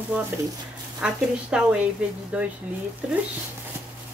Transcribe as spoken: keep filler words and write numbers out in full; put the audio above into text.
Vou abrir. A Cristal Wave de dois litros.